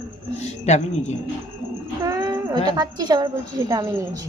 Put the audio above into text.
এটা আমি নিজে। ওইটা খাচ্ছিস, আবার বলছিস এটা আমি নিয়েছি।